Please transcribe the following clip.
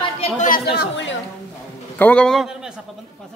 El corazón a Julio. ¿Cómo?